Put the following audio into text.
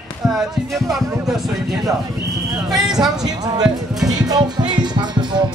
今天棒龙的水平啊，非常清楚的提高非常的多。